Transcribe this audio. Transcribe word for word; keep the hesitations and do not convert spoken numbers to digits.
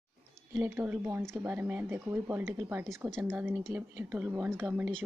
Electoral bonds के बारे में देखो भाई, पॉलिटिकल पार्टीज को चंदा देने के लिए electoral bonds government issue.